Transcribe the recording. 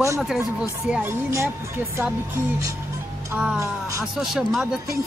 Atrás de você aí, né? Porque sabe que a sua chamada tem